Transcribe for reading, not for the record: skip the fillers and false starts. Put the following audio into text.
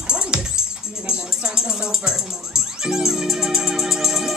We should start this over.